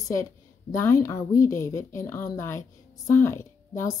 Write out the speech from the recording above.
Said, Thine are we, David, and on thy side. Thou